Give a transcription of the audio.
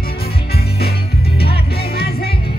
Olha que tem mais, hein?